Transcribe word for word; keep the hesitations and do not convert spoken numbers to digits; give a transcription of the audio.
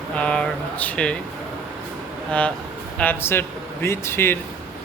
আর হচ্ছে FZ B থ্রির।